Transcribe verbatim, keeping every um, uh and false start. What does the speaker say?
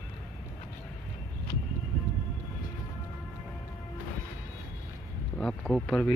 आपको ऊपर भी।